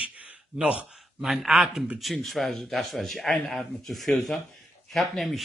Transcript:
Noch meinen Atem beziehungsweise das, was ich einatme, zu filtern. Ich habe nämlich